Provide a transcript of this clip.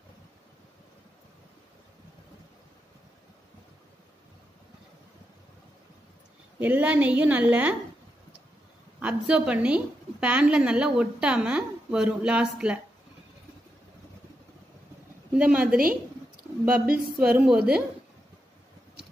எல்லா நெய்யும் நல்லா அப்சர்வ் பண்ணி பேனில் நல்லா ஒட்டாமல் வரும். லாஸ்ட்டில் இந்த மாதிரி பபிள்ஸ் வரும்போது.